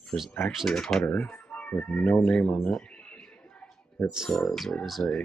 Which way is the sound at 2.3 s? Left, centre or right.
Centre.